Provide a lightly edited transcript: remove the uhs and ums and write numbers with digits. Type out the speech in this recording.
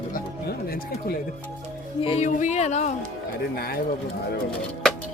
Lens का खोलायचं? ये यूवी है ना. अरे नाही बाबा. अरे बाबा.